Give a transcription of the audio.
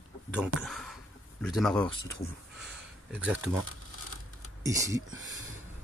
Donc le démarreur se trouve exactement ici.